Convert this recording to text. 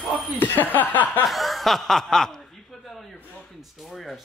Fucking shit. If you put that on your fucking story, I